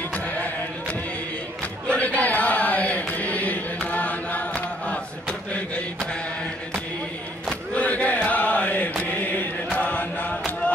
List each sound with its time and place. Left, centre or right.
0.1 s a sound: left
1.9 s chant: left
7.7 s chant: left